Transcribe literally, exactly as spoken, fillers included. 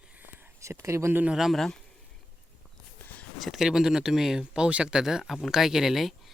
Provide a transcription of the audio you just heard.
शेतकरी बंधूंनो, राम राम. शेतकरी बंधूंनो, तुम्ही पाहू शकता तर आपण काय केलेलं आहे.